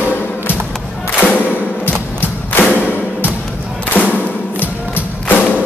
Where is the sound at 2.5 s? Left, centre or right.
Left.